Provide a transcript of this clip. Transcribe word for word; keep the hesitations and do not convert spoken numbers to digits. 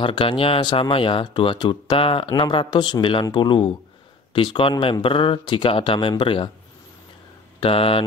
Harganya sama ya, dua juta enam ratus sembilan puluh. Diskon member jika ada member ya. Dan